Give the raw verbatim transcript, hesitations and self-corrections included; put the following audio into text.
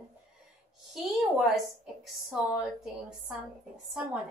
He was exalting something, someone.